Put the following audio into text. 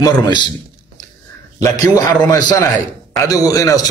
Ma rumaysni, laakiin waxaan rumaysanahay adigu inaad.